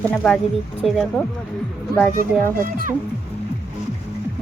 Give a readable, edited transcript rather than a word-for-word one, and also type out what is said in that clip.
এখানে বাজি দিচ্ছে, দেখো বাজি দেওয়া হচ্ছে।